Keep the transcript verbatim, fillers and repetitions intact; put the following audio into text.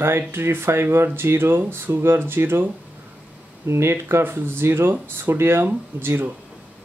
Dietary fiber zero, sugar zero, net carb zero, sodium zero.